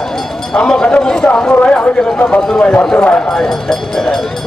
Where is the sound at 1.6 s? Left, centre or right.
Left.